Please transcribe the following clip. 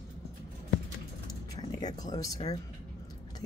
Trying to get closer.